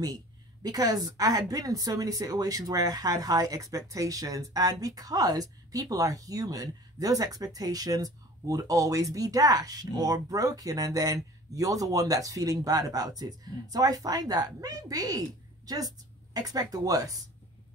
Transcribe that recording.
Me. Because I had been in so many situations where I had high expectations, and because people are human, those expectations would always be dashed or broken, and then you're the one that's feeling bad about it. So I find that maybe just expect the worst.